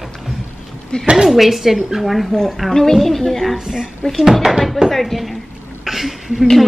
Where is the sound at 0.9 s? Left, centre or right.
Left.